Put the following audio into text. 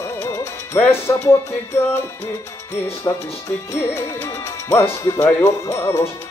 Μέσα από την κάλπη τη στατιστική μας κοιτάει ο χάρος.